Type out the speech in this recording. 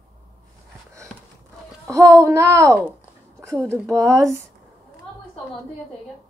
Oh no, cooed Buzz. 하고 있어. 엄마 언택이한테 얘기할게.